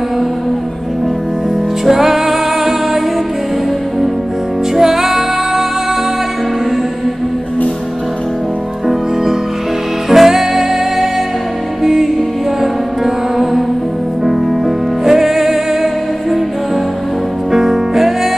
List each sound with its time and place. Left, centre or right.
1.9 s music: centre
4.7 s music: centre
10.0 s music: centre
15.0 s music: centre
17.5 s music: centre